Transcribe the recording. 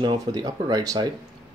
Now for the upper right side.